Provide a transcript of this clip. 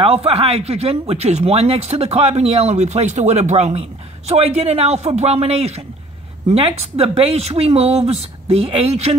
Alpha hydrogen, which is one next to the carbonyl, and replaced it with a bromine. So I did an alpha bromination. Next, the base removes the H in